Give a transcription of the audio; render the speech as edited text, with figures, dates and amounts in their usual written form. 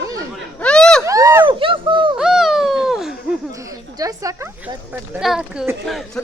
Joy Saka.